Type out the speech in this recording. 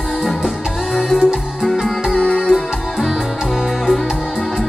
(no speech)